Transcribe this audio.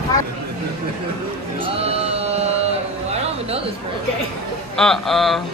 I don't even know this person. Okay. Uh-uh.